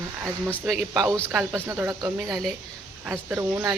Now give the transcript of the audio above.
आज मस्तपैकी पाऊस कालपासून थोडा कमी झाले, आज तर ऊन आले.